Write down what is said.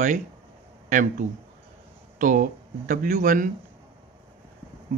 By M2। तो W1।